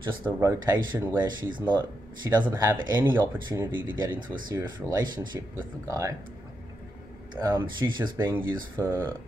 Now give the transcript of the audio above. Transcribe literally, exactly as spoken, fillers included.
Just a rotation where she's not, she doesn't have any opportunity to get into a serious relationship with the guy. Um, she's just being used for